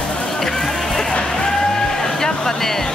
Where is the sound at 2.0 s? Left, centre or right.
Centre.